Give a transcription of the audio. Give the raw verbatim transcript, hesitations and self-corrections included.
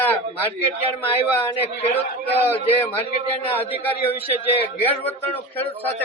Market યાર્ડમાં આવ્યા અને ખેડૂત અ, જે માર્કેટ યાર્ડના અધિકારીઓ વિશે જે ગેરવર્તણૂક ખેડૂત સાથે.